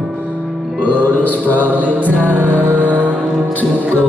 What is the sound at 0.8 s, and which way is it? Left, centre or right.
Music, left.